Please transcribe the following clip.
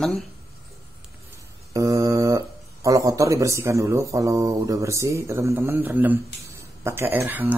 Kalau kotor dibersihkan dulu, kalau udah bersih teman-teman rendam pakai air hangat.